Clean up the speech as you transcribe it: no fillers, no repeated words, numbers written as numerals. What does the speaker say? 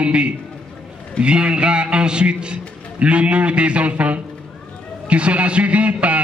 Viendra ensuite le mot des enfants qui sera suivi par